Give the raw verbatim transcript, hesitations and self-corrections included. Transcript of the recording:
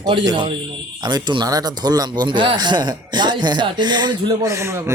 Original original. আমি একটু নাড়াটা ধরলাম বন্ধু। হ্যাঁ হ্যাঁ, যা ইচ্ছা টেনে ওখানে ঝুলে পড়ো, কোনো ব্যাপার।